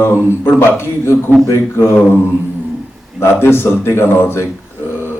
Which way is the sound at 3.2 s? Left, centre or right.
Left.